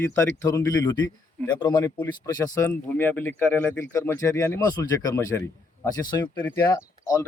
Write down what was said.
तारीख ठरवून दिलेली होती. त्याप्रमाणे पोलीस प्रशासन, भूमी अभिलेख कार्यालयातील कर्मचारी आणि महसूलचे कर्मचारी असे संयुक्तरित्या ऑल.